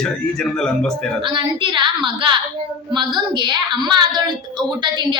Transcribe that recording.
ಈ ಜನ್ಮದಲ್ಲಿ ಅನುಭವಿಸ್ತಾ ಇರೋದು. ಹಂಗಂತೀರಾ? ಮಗಂಗೆ ಅಮ್ಮ ಆದವಳು ಊಟ ತಿಂಡಿ.